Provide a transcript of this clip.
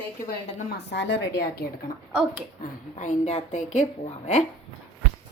വേണ്ടുന്ന മസാല റെഡിയാക്കി എടുക്കണം. ഓക്കെ. അപ്പം അതിന്റെ അകത്തേക്ക് പോവാവേ.